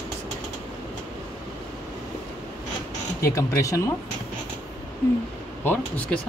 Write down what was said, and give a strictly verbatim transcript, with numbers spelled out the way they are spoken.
ये compression mode और उसके साथ।